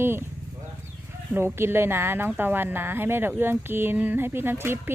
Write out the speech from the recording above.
หนูกินเลยนะ น้องตะวันนะ ให้แม่ดอกเอื้องกิน ให้พี่น้ำทิพย์พี่